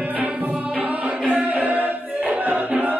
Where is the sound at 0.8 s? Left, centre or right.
Right.